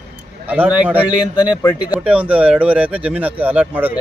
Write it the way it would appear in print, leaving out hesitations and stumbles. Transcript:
Allot ಹಳ್ಳಿ ಅಂತಾನೆ particular ಕೊಟ್ಟೆ ಒಂದು 2.5 ಎಕರೆ ಜಮೀನು ಅಲಾಟ್ ಮಾಡಿದ್ರು.